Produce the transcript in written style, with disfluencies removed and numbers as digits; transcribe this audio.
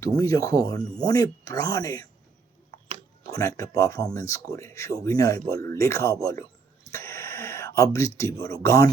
তুমি যখন মনে প্রাণে কোনো একটা পারফরমেন্স করে, সে অভিনয় বলো, লেখা বলো, আবৃত্তি বলো, গান।